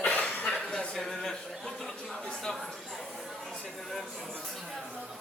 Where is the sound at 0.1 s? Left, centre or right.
Left.